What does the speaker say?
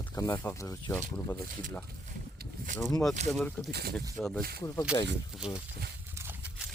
Matka mefa wyrzuciła, kurwa, do kibla. Żeby matka narkotyki nie sprzedać. Kurwa, geniusz po prostu.